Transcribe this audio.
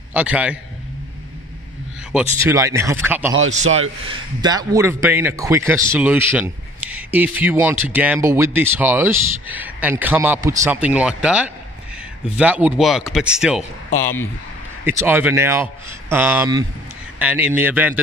Okay. Well, it's too late now. I've cut the hose. So that would have been a quicker solution. If you want to gamble with this hose and come up with something like that, that would work. But still, it's over now. And in the event that